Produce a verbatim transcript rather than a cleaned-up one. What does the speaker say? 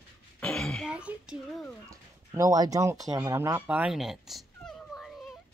Yeah, you do. No, I don't, Cameron. I'm not buying it. I want it.